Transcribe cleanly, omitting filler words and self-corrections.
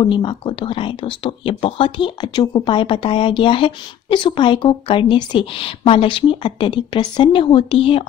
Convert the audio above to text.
पूर्णिमा को दोहराएं। दोस्तों, ये बहुत ही अचूक उपाय बताया गया है। इस उपाय को करने से माँ लक्ष्मी अत्यधिक प्रसन्न होती है।